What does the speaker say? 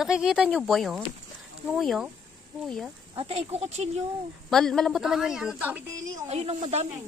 Nakikita niyo ba yun? Luya? Luya? Ate, ay kukutsilyo. Malambot naman yung lupa. Ayun ang madami.